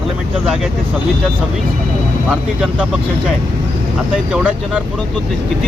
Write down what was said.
पार्लमेंटच्या जागा आहेत, ते 26च्या 26 भारतीय जनता पक्षाच्या आहेत. आता हे तेवढ्याच येणार, परंतु ते किती?